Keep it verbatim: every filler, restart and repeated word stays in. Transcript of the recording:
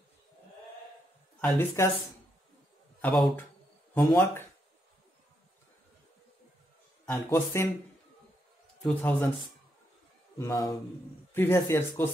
I'll discuss about homework and question two thousand um, previous year's question.